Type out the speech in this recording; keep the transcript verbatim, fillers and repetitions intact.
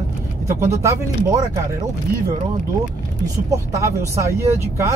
Então quando eu tava indo embora, cara, era horrível, era uma dor insuportável. Eu saía de casa.